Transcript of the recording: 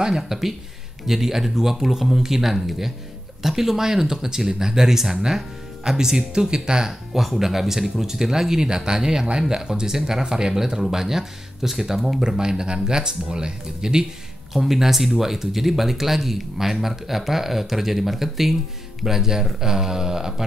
Banyak, tapi jadi ada 20 kemungkinan gitu ya. Tapi lumayan untuk ngecilin. Nah, dari sana abis itu kita, wah, udah nggak bisa dikerucutin lagi nih datanya, yang lain nggak konsisten karena variabelnya terlalu banyak. Terus kita mau bermain dengan GUTS boleh gitu. Jadi kombinasi dua itu. Jadi balik lagi main kerja di marketing, belajar apa.